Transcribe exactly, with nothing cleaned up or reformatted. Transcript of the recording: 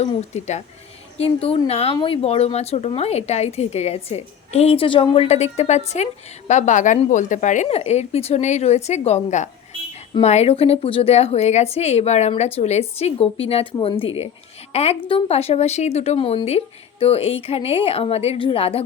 মূর্তিটা, কিন্তু নাম ওই বড় মা ছোটো মা এটাই থেকে গেছে। এই যে জঙ্গলটা দেখতে পাচ্ছেন বা বাগান বলতে পারেন, এর পিছনেই রয়েছে গঙ্গা। মায়ের ওখানে পুজো দেওয়া হয়ে গেছে। এবার আমরা চলে এসেছি গোপীনাথ মন্দিরে। একদম পাশাপাশি দুটো মন্দির। তো এইখানে আমাদের রাধা।